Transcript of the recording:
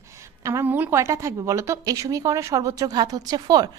আমার মূল কয়টা থাকবে বলো তো? এই সমীকরণের সর্বোচ্চ ঘাত হচ্ছে 4।